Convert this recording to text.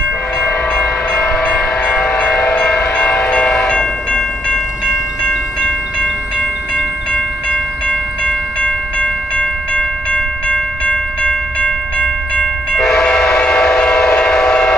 (no speech)